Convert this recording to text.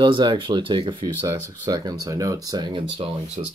It does actually take a few seconds. I know it's saying installing system.